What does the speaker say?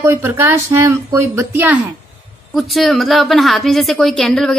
कोई प्रकाश है, कोई बत्तियां हैं, कुछ मतलब अपन हाथ में जैसे कोई कैंडल वगैरह।